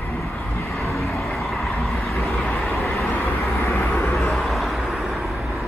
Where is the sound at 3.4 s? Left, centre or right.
Left.